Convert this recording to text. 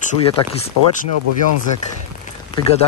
Czuję taki społeczny obowiązek wygadania.